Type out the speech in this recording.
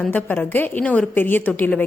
வந்த பிறகு இன்னும் ஒரு பெரிய தொட்டியில்.